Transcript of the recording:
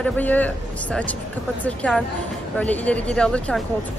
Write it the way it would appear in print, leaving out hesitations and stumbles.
Arabayı işte açıp kapatırken, böyle ileri geri alırken koltuk.